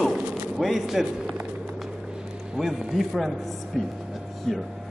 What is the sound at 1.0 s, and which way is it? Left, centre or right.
Speech, right.